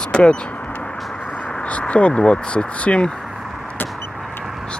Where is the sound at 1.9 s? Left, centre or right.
Left.